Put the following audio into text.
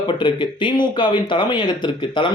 திமுகவின் தலைமையகத்திற்கு.